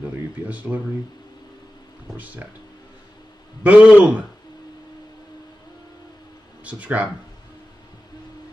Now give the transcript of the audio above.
Another UPS delivery. We're set. Boom! Subscribe.